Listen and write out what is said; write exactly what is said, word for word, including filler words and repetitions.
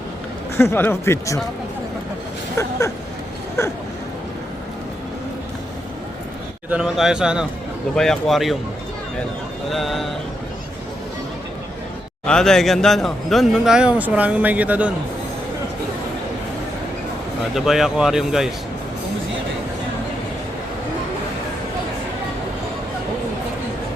Alam mo, picture. Dito naman tayo sa ano, Dubai Aquarium. Ayan o. Tada. Ah, dahil ganda no. Doon, doon tayo. Mas maraming makikita doon. Ah, Dubai Aquarium, guys.